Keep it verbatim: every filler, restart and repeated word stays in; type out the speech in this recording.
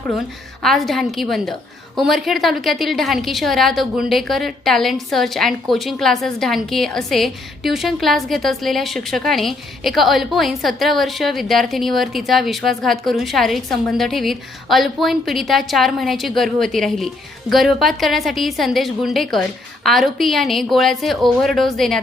कडून आज ढाणकी बंद. उमरखेड तालुक्यातील ढाणकी शहरात गुंडेकर Talent Search and Coaching Classes Dhanki असे ट्युशन क्लास घेत असलेल्या शिक्षकाने एका अल्पवयीन सतरा वर्षीय विद्यार्थिनीवर तिचा विश्वासघात करून शारीरिक संबंध ठेवीत अल्पवयीन पीडिता चार महिन्याची गर्भवती राहिली. गर्भपात करण्यासाठी संदेश गुंडेकर आरोपी याने गोळ्याचे ओव्हरडोस देण्यात.